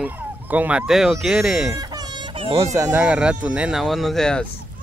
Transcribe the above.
Con Mateo quiere. Vos anda a agarrar a tu nena, vos no seas.